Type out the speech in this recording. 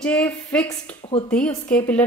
नीचे फिक्स्ड होती, उसके पिलर।